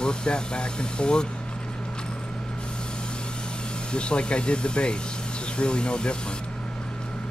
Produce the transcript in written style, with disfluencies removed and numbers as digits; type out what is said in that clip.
Work that back and forth, just like I did the base. It's just really no different.